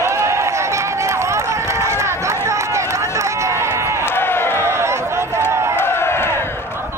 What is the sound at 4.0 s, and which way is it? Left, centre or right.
Run, left.